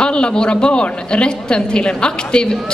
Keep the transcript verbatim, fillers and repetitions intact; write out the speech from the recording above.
Alla våra barn rätten till en aktiv.